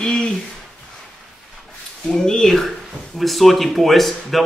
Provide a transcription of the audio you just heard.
И у них высокий пояс.